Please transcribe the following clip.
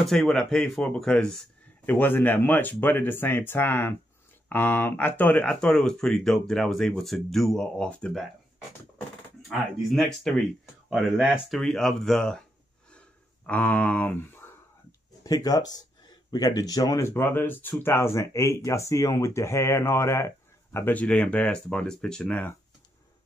I'll tell you what I paid for because it wasn't that much, but at the same time, I thought it was pretty dope that I was able to do a off the bat. All right, these next three are the last three of the pickups. We got the Jonas Brothers, 2008. Y'all see them with the hair and all that. I bet you they embarrassed about this picture now.